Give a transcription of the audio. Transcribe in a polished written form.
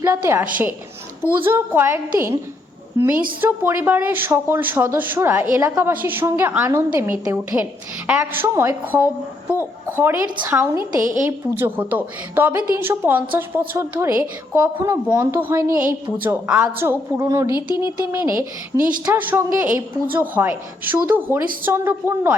পিপলাতে আসে। পুজোর কয়েকদিন মিশ্র পরিবারের সকল সদস্যরা এলাকাবাসীর সঙ্গে আনন্দে মেতে ওঠেন। একসময় খড়ের ছাউনিতে এই পুজো হতো, তবে 350 বছর ধরে কখনো বন্ধ হয়নি এই পুজো। আজও পুরনো রীতিনীতি মেনে নিষ্ঠার সঙ্গে এই পুজো হয়। শুধু হরিশ্চন্দ্রপুর নয়।